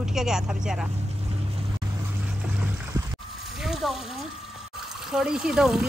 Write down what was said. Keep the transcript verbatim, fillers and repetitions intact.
उठ के गया था बेचारा। गेहूं धोऊं, थोड़ी सी धोऊंगी।